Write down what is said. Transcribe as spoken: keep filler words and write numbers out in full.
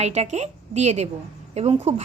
এটাকে দিয়ে দেব এবং খুব।